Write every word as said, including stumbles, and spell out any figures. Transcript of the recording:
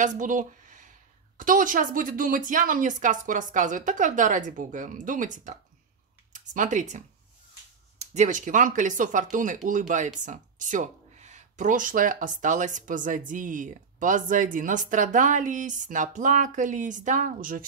Буду... Кто вот сейчас будет думать, Яна мне сказку рассказывает? Так когда, ради бога, думайте так. Смотрите. Девочки, вам колесо фортуны улыбается. Все. Прошлое осталось позади. Позади. Настрадались, наплакались, да, уже.